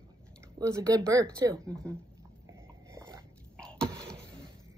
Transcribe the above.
It was a good burp, too. Mm-hmm.